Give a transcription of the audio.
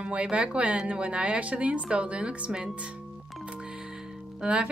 Way back when I actually installed Linux Mint. Life